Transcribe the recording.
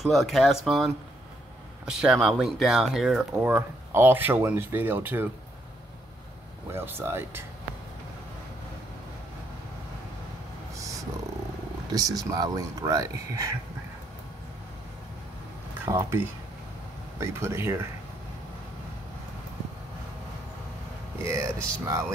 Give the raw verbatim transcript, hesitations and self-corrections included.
Plug Cash Fund. I share my link down here, or I'll show in this video too. Website. So this is my link right here. Copy. They put it here. Yeah, this is my link.